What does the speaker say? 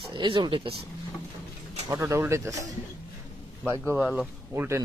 এই যে উল্টাইতেছে অটোটা, উল্টাইতেছে, ভাগ্য ভালো উল্টে।